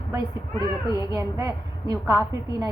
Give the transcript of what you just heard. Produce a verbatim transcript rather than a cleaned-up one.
By SIP ಕುಡಿಬೇಕು. ಹೇಗೆ ಅಂದರೆ, ನೀವು ಕಾಫಿ ಟೀನ.